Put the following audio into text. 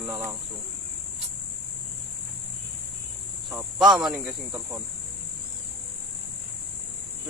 Langsung. Siapa maning sing telepon?